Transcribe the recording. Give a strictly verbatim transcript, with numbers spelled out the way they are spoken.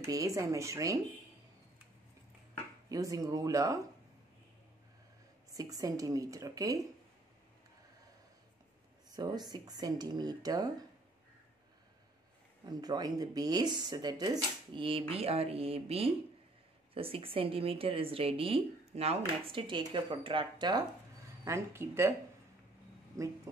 Base I am measuring using ruler, six centimeter. Okay, so six centimeter I am drawing the base, so that is A B or A B. So six centimeter is ready. Now next take your protractor and keep the mid.